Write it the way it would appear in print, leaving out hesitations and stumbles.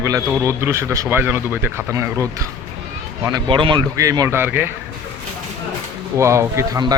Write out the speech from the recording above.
বেলায় তো রোদ্রু, সেটা সবাই জানো দুবাইতে খাতারনাক রোদ। অনেক বড় মল ঢুকে এই মলটা আর কি। ওয়াও, কি ঠান্ডা।